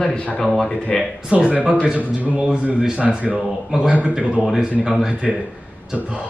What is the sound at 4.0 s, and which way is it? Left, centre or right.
Speech, right.